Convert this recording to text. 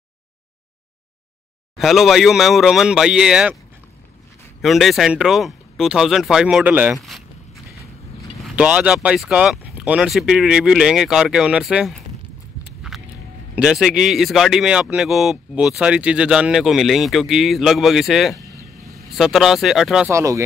Hello भाइयों, मैं हूं रमन। भाई ये है Hyundai Santro 2005 model है। तो आज आप इसका ओनरशिप रिव्यू लेंगे कार के ओनर से। जैसे कि इस गाड़ी में आपने को बहुत सारी चीज़ें जानने को मिलेंगी, क्योंकि लगभग इसे 17 से 18 साल हो गए।